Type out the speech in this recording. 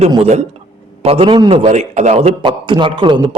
முதல் 11 வரை, அதாவது 10 நாட்கள் வந்து.